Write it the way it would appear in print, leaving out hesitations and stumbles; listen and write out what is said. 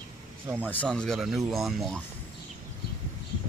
So my son's got a new lawnmower.